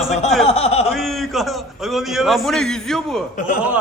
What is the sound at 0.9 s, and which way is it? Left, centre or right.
A man's voice, centre.